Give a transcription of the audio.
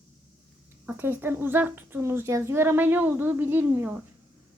Ateşten uzak tutunuz yazıyor ama ne olduğu bilinmiyor.